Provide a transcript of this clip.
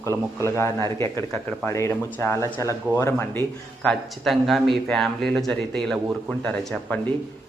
ముక్కలు ముక్కలుగా నరికి ఎక్కడికక్కడ పడేయడము చాలా చాలా ఘోరం అండి. ఖచ్చితంగా మీ ఫ్యామిలీలో జరిగితే ఇలా ఊరుకుంటారా చెప్పండి?